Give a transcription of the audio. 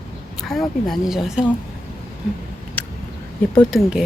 하엽이 많이 져서 예뻤던 게.